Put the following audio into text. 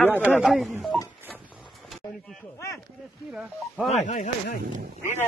Hai, hai, hai, hai.